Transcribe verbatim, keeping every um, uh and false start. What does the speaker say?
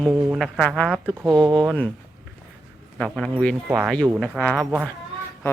มูนะครับทุกคน เรากำลังเวียนขวาอยู่นะครับว่า